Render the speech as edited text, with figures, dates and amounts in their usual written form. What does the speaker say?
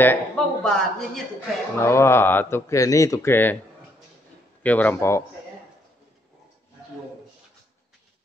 Bau ubat, ni tukey. Lawa, tukey ni tukey. Tukey berampok.